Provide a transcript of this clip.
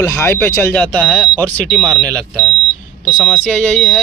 High पे चल जाता है और सीटी मारने लगता है। तो समस्या यही है।